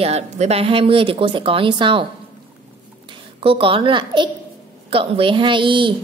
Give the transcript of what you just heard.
Với bài 20 thì cô sẽ có như sau. Cô có là x cộng với 2y.